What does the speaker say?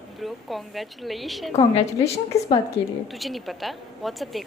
Bro congratulation. Congratulation किस बात के लिए? तुझे नहीं पता? व्हाट्सएप देख।